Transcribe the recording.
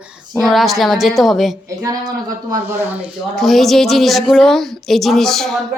ওনারা আসলে আমার যেতে হবে। এখানে মনে কর তোমার ঘরে অনেক। তো এই যে এই জিনিসগুলো, এই জিনিস।